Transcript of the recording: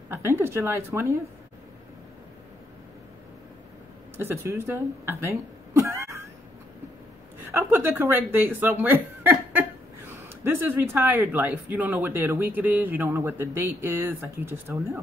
I think it's July 20th. It's a Tuesday, I think. I'll put the correct date somewhere. This is retired life. You don't know what day of the week it is. You don't know what the date is. Like, you just don't know.